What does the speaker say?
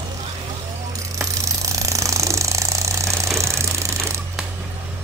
(no speech)